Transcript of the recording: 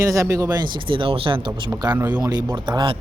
Sinasabi ko ba yung 60,000 tapos magkano yung labor talat?